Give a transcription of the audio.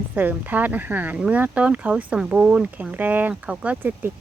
เสริมธาตุอาหารเมื่อต้นเขาสมบูรณ์แข็งแรงเขาก็จะติด